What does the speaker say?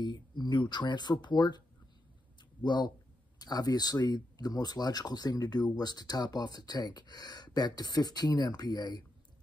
New transfer port. Well, obviously, the most logical thing to do was to top off the tank back to 15 MPa.